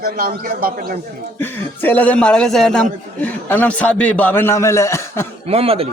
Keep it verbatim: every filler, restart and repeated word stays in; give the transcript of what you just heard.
নাম কি আর বাপের নাম কি? ছেলে যে মারা গেছে, এর নাম এর নাম সাব্বির, বাবের নাম হলে মোহাম্মদ আলী।